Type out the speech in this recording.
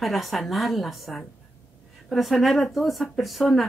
Para sanar las almas, para sanar a todas esas personas.